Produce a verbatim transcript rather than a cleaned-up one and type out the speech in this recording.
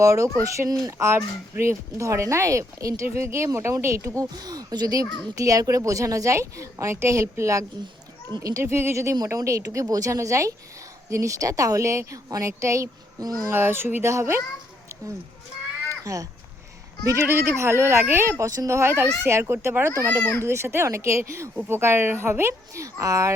বড় কোশ্চেন আর ব্রিফ ধরে না। ইন্টারভিউ গিয়ে মোটামুটি এইটুকু যদি ক্লিয়ার করে বোঝানো যায়, অনেকটাই হেল্প লাগ। ইন্টারভিউ গিয়ে যদি মোটামুটি এইটুকুই বোঝানো যায় জিনিসটা, তাহলে অনেকটাই সুবিধা হবে। হ্যাঁ, ভিডিওটা যদি ভালো লাগে, পছন্দ হয়, তাহলে শেয়ার করতে পারো তোমাদের বন্ধুদের সাথে, অনেকের উপকার হবে। আর।